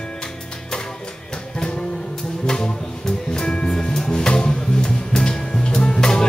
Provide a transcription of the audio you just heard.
(no speech)